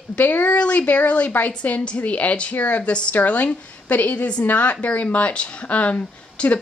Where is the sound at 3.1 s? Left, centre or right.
Left.